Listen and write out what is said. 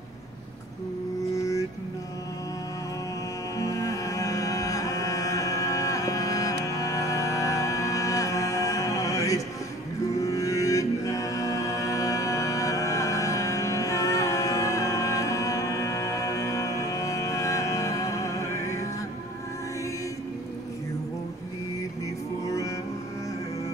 Good night. Good night. You won't need me forever.